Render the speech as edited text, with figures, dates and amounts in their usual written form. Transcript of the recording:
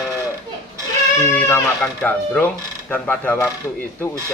Dinamakan Gandrung, dan pada waktu itu usia